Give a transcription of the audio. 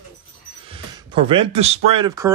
Prevent the spread of